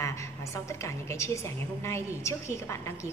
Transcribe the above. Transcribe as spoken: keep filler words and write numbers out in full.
Và sau tất cả những cái chia sẻ ngày hôm nay thì trước khi các bạn đăng ký.